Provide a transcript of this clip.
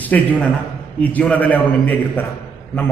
ಇಷ್ಟೇ ಜೀವನನ? ಈ ಜೀವನದಲ್ಲಿ ಅವರು ನೆಮ್ಮದಿಯಾಗಿರ್ತಾರ? ನಮ್ಮ.